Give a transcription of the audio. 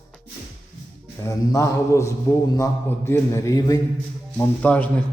Наголос був на один рівень монтажних.